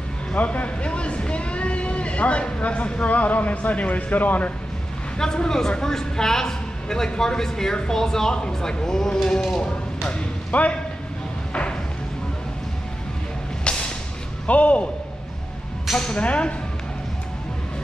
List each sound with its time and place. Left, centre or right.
0.3 s speech: left
5.2 s speech: centre
10.5 s speech: left
13.7 s music: left
14.4 s speech: left
16.2 s speech: left